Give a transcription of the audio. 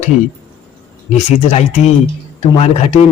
নিশীথ রাইতে তোমার ঘাটে।